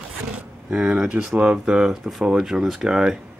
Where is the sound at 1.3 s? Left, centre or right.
Centre.